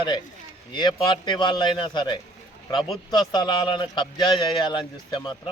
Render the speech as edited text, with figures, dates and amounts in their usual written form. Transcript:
సరే, ఏ పార్టీ వాళ్ళైనా సరే ప్రభుత్వ స్థలాలను కబ్జా చేయాలని చూస్తే మాత్రం.